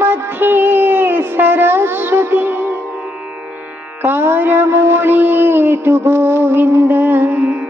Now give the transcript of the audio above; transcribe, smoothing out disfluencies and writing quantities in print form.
मध्ये सरस्वती, करमूले तु गोविन्द।